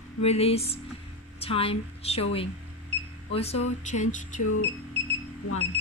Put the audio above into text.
Release time showing. Also change to 1.